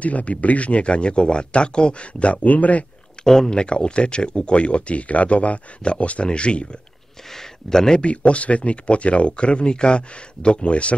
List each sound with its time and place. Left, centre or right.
0.0 s speech: left
2.4 s speech: left
3.4 s speech: left
6.2 s speech: left
7.3 s speech: centre
8.0 s speech: left